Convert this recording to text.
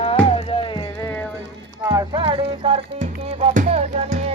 जय देव. आषाढी कार्तिकी भक्त जनी.